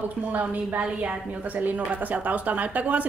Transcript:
Mulle on niin väliä, että miltä se linnunrata siellä taustalla näyttää, kunhan se.